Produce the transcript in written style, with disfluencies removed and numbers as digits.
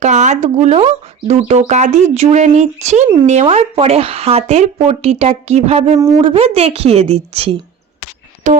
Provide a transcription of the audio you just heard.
কাঁধগুলো দুটো কাঁধই জুড়ে নিচ্ছি। নেওয়ার পরে হাতের পট্টিটা কিভাবে মুড়বে দেখিয়ে দিচ্ছি। তো।